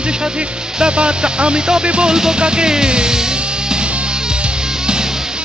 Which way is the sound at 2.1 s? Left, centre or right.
Right.